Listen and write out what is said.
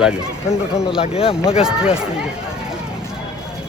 લાગે? ઠંડુ ઠંડુ લાગે, મગજ ફ્રેશ થઈ ગયું.